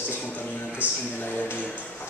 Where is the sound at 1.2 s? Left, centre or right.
Left.